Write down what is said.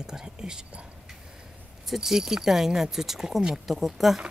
これ、よいしょ。土行きたいな、土ここ持っとこうか。